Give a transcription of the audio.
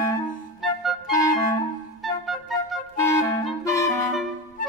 (no speech)